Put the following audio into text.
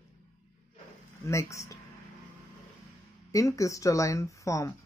Next, in crystalline form.